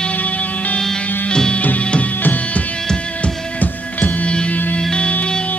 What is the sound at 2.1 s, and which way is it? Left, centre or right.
Music, left.